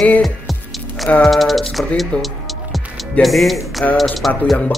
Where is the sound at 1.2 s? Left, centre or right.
Centre.